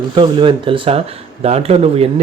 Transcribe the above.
ఎంతో విలువైంది తెలుసా? దాంట్లో నువ్వు ఎన్ని